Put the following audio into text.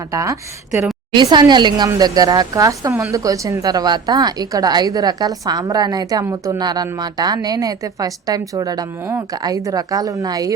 ఈశాన్యలింగం దగ్గర కాస్త ముందుకు వచ్చిన తర్వాత ఇక్కడ 5 రకాల సాంబ్రాణి అయితే అమ్ముతున్నారనమాట. నేనైతే ఫస్ట్ టైం చూడడము. 5 రకాలు ఉన్నాయి.